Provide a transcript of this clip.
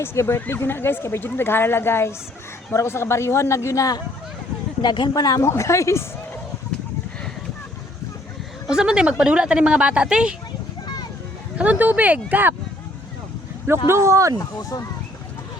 Guys, kay birthday gyud na guys, kay birthday naghalala guys. Mura ko sa kabaryuhan na gyud na. Daghan pa namo guys. Usa man tay magpadula ta ni mga bata te. Katong tubig, kap. Lukduhon. Takuson.